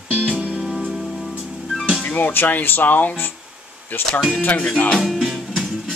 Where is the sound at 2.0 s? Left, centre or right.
Left.